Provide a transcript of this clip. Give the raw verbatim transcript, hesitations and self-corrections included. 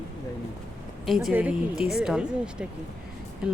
এই যে tea stall. জিনিসটা কি?